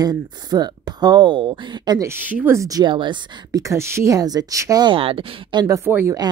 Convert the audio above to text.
10-foot pole, and that she was jealous because she has a Chad. And before you